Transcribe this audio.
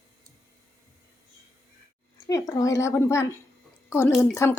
เรียบร้อยแล้วเพื่อนๆ ก่อนอื่นทำ